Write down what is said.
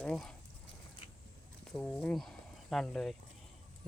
สูงนั่นเลย